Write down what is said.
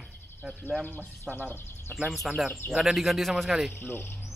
Headlamp masih standar. Headlamp standar. Ya. Nggak ada yang diganti sama sekali? Belum.